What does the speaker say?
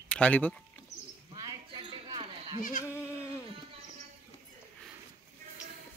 खाली बघ.